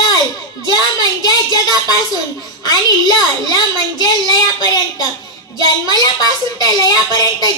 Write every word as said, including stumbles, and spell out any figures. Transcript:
ज म्हणजे जगापासून आणि ल ल म्हणजे लयापर्यंत. जन्मल्यापासून ते लयापर्यंत.